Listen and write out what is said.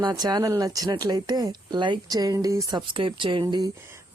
నా ఛానల్ నచ్చినట్లయితే లైక్ చేయండి, సబ్స్క్రైబ్ చేయండి.